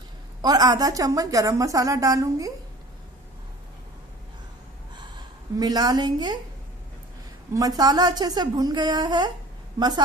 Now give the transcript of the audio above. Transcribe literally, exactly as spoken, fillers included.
और आधा चम्मच गरम मसाला डालूंगी। मिला लेंगे। मसाला अच्छे से भुन गया है। मसाला।